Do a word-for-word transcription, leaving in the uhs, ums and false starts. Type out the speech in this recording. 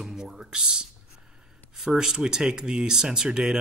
Works. First, we take the sensor data.